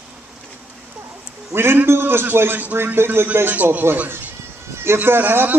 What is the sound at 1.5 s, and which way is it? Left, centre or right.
A man's voice, right.